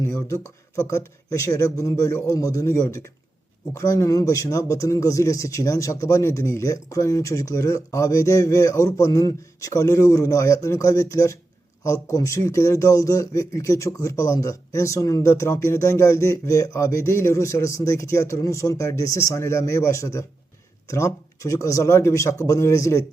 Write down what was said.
Sanıyorduk. Fakat yaşayarak bunun böyle olmadığını gördük. Ukrayna'nın başına Batı'nın gazıyla seçilen şaklaban nedeniyle Ukrayna'nın çocukları ABD ve Avrupa'nın çıkarları uğruna hayatlarını kaybettiler. Halk komşu ülkelere dağıldı ve ülke çok hırpalandı. En sonunda Trump yeniden geldi ve ABD ile Rusya arasındaki tiyatronun son perdesi sahnelenmeye başladı. Trump çocuk azarlar gibi şaklabanı rezil etti.